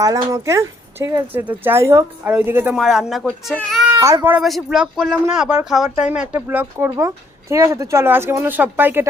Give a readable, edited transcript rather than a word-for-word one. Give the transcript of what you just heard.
আলাম ওকে, ঠিক আছে। তো যাই হোক, আর ওইদিকে তো মা রান্না করছে। আর পরে বেশি ব্লগ করলাম না, আবার খাওয়ার টাইমে একটা ব্লগ করব, ঠিক আছে। তো চলো আজকে মনে হয় সবাইকে।